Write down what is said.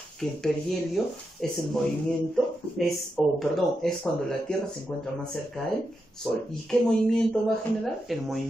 Que el perihelio es el movimiento, es cuando la Tierra se encuentra más cerca del Sol. ¿Y qué movimiento va a generar? El movimiento.